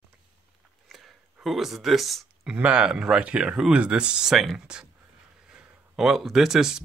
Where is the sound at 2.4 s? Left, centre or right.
Centre.